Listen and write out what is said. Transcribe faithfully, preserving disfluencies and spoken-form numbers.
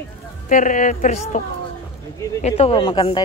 Per, per stock. Ito, maganda.